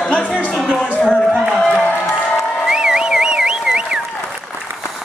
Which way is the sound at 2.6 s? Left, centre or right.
Centre.